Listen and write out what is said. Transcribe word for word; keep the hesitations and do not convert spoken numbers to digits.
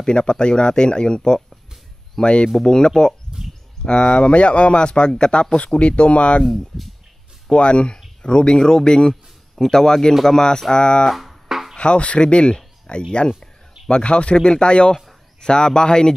Pinapatayo natin, ayun po. May bubong na po. Uh, mamaya mga mas, pagkatapos ko dito mag kuan, rubing-rubing, kung tawagin mga mas, uh, house reveal. Ayan. Mag house reveal tayo sa bahay ni